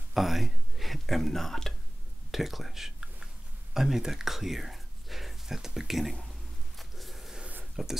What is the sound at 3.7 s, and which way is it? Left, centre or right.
Speech, centre.